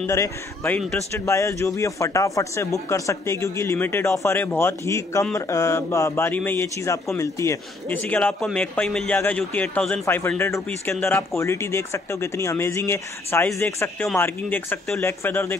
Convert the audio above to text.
अंदर है। भाई इंटरेस्टेड बायर्स जो भी है फटाफट से बुक कर सकते हैं क्योंकि लिमिटेड ऑफर है, बहुत ही कम बारी में ये चीज़ आपको मिलती है। इसी के अलावा आपको मैगपाई मिल जाएगा जो कि 8500 रुपीज़ के अंदर। आप क्वालिटी देख सकते हो कितनी अमेजिंग है, साइज़ देख सकते हो, मार्किंग देख सकते हो, लेग फेदर देख।